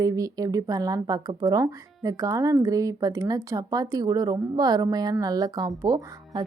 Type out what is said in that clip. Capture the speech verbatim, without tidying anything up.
Gravy எப்படி பண்ணலான்னு பார்க்க போகிறோம். இந்த காளான் கிரேவி பார்த்திங்கன்னா சப்பாத்தி கூட ரொம்ப அருமையான நல்ல காம்போ. அது.